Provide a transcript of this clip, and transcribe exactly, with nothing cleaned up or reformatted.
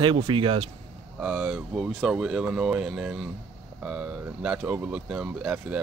Table for you guys? Uh, well, we start with Illinois, and then uh, not to overlook them, but after that.